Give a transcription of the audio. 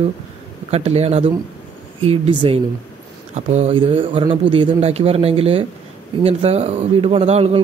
കട്ടിലയാണ്, അതും ഈ ഡിസൈനും. അപ്പോൾ ഇത് ഒരെണ്ണം പുതിയത് ഉണ്ടാക്കി വരണമെങ്കിൽ ഇങ്ങനത്തെ വീട് പണിത ആളുകൾ.